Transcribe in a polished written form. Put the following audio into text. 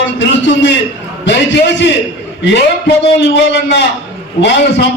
తెలుస్తుంది. దయచేసి ఏం పదవులు ఇవ్వాలన్నా వాళ్ళ.